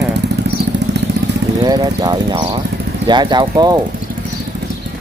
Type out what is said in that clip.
Ghé đó chợ nhỏ. Dạ chào cô.